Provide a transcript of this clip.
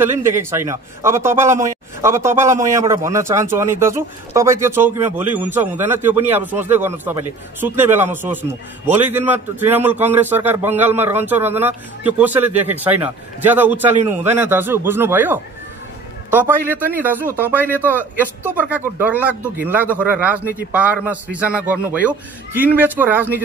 पनि देखेको छैन। अब तपाईँलाई म यहाँबाट भन्न चाहन्छु अनित दाजु, तपाईँ त्यो चौकीमा भोलि हुन्छ हुँदैन त्यो पनि अब सोच्दै गर्नुहोस्। तपाईँले सुत्ने बेलामा सोच्नु, भोलि दिनमा तृणमूल कङ्ग्रेस सरकार बङ्गालमा रहन्छ रहँदैन त्यो कसैले देखेको छैन। ज्यादा उचालिनु हुँदैन दाजु, बुझ्नुभयो? तपाईँले त नि दाजु, तपाईँले त यस्तो प्रकारको डरलाग्दो घिनलाग्दो राजनीति पहाडमा सृजना गर्नुभयो। किनबेचको राजनीति।